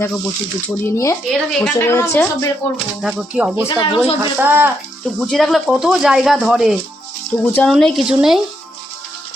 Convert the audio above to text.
দেখো বসে ছড়িয়ে নিয়ে বসে রয়েছে। দেখো কি অবস্থা, বই খাতা একটু গুছিয়ে রাখলে কত জায়গা ধরে, একটু গুছানো নেই কিছু নেই।